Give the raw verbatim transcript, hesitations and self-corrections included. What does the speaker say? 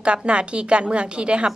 ກັບໜ້າທີ່ການເມືອງທີ່ໄດ້ຮັບ.